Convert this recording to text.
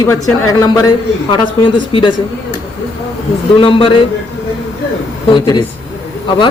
পাচ্ছেন, এক নম্বরে 28 পর্যন্ত স্পিড আছে, দু নম্বরে 35, আবার।